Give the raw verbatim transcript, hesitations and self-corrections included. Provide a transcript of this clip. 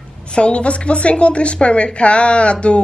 São luvas que você encontra em supermercado.